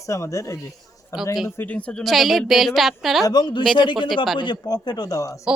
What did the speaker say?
আমাদের এই যে আপনারা কিন্তু ফিটিংস এর জন্য চাইলে বেল্টটা আপনারা এবং দুই সাইডে কিন্তু আপু যে পকেটও দেওয়া আছে।